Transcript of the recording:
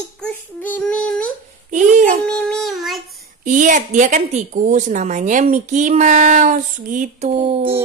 Tikus Mimi. Iya. Mimi Mouse. Iya, dia kan tikus, namanya Mickey Mouse gitu.